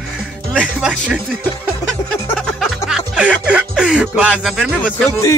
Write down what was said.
Le fasce di... Basta, per me possiamo.